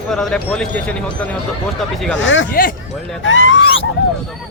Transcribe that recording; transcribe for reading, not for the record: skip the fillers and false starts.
ಆದ್ರೆ ಪೊಲೀಸ್ ಸ್ಟೇಷನ್ಗೆ ಹೋಗ್ತಾನೆ ಹೊರತು ಪೋಸ್ಟ್ ಆಫೀಸಿಗಲ್ಲ. ಒಳ್ಳೆತನ.